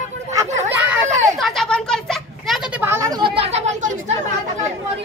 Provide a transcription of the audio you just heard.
দৰজা বন্ধ কৰিছে। তেওঁ যদি ভাল আছিল, দৰজা বন্ধ কৰি ভিতৰে।